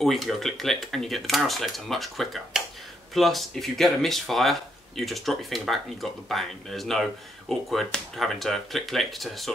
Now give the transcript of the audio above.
Or you can go click, click, and you get the barrel selector much quicker. Plus, if you get a misfire, you just drop your finger back and you've got the bang. There's no awkward having to click, click to sort